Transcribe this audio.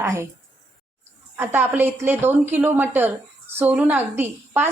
आहे. आता आपले इथले 2 किलो मटर सोलून अगदी 5